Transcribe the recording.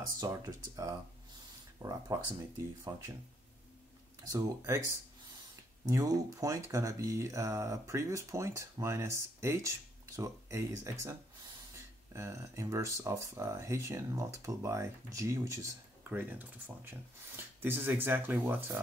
Started or approximate the function. So x new point gonna be previous point minus h, so a is xn, inverse of Hessian multiplied by g, which is gradient of the function. This is exactly what